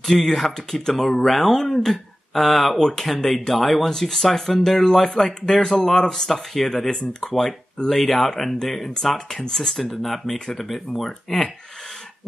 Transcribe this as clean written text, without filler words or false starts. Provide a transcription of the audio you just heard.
Do you have to keep them around? Or can they die once you've siphoned their life? Like, there's a lot of stuff here that isn't quite laid out, and it's not consistent, and that makes it a bit more eh.